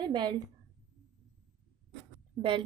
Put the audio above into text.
Belt.